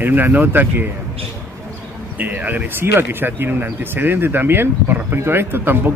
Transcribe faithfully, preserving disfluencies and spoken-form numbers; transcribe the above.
En una nota que eh, agresiva, que ya tiene un antecedente también con respecto a esto, tampoco.